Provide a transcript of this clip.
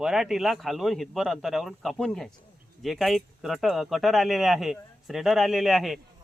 पराटीला खालून हितभर अंतरावरून कापून घ्यायचे. जे काही कटर आलेले आहे, श्रेडर आलेले आहे.